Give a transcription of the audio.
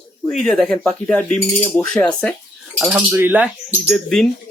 ওই যে দেখেন পাখিটা ডিম নিয়ে বসে আছে। আলহামদুলিল্লাহ, ঈদের দিন।